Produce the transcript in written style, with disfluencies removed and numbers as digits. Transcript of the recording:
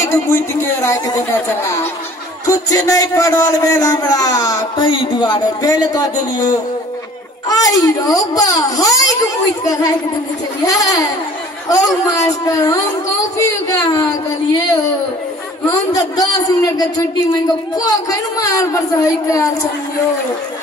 मुइत के राखि देने छला, कुछ नहीं पढ़ल भेल हमरा, तै दुआरे फेल कऽ देलियो। आई रौ बा, हाइक मुइत के राखि देने छलियै। ओ मास्टर, हम कॉपी कहाँ कलियै हो, हम तऽ 10 मिनट के छुट्टी मांगि कऽ पोखरि मार पर से हइक आयल छलियो।